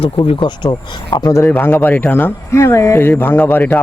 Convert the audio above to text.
তো খুবই কষ্ট আপনাদের এই ভাঙ্গা বাড়িটা না? হ্যাঁ ভাই। এই যে ভাঙ্গা বাড়িটা।